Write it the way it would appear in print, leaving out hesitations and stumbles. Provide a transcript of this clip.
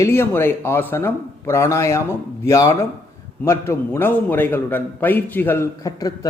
எளிய முறை ஆசனம், பிராணாயாமம், தியானம் மற்றும் உணவு முறைகளுடன் பயிற்சிகள் கற்றுத்தர.